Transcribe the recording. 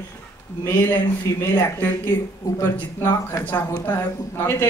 Male and female actor के ऊपर जितना खर्चा होता है उतना।